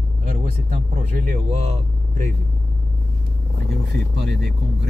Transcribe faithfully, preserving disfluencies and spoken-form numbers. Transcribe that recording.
غير هو c'est un projet اللي هو privé، يديروا فيه palais des congrès.